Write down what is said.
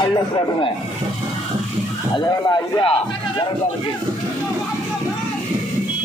కోటమే అదేమన్నా ఇదా జరగడానికి.